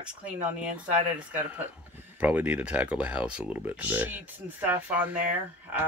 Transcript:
Clean on the inside. I just got to put... Probably need to tackle the house a little bit today. Sheets and stuff on there.